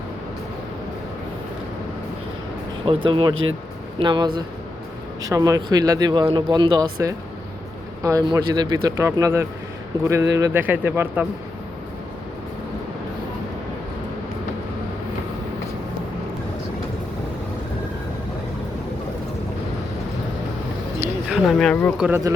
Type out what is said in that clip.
হয়তো মসজিদ নামাজ সময় খুইলা দিব, বন্ধ আছে। আমি মসজিদের ভিতরটা আপনাদের ঘুরে ঘুরে দেখাইতে পারতাম। এখন আমি আবু বকর।